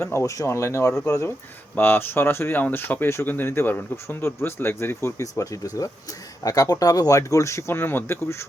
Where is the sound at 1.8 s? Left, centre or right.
Left.